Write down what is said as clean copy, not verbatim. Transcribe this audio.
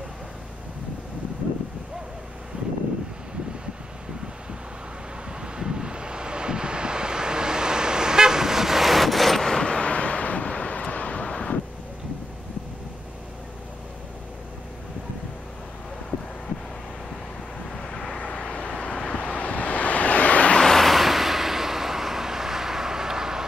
(no speech)